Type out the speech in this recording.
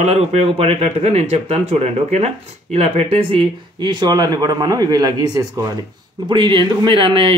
Shoulder ఉపయోగపడేటట్టుగా నేను చెప్తాను చూడండి, ఓకేనా. ఇలా పెట్టేసి ఈ షోల్డర్ని కూడా మనం ఇలా గీసేసుకోవాలి. ఇప్పుడు ఇది ఎందుకు మీరు అన్నయ్య